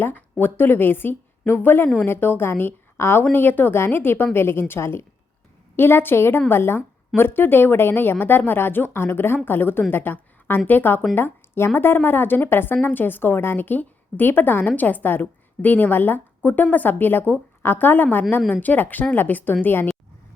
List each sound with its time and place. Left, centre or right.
0.0 s a woman's voice: left